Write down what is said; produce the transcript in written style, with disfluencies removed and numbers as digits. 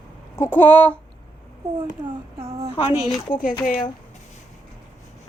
코코, 나와. 한이 읽고 계세요.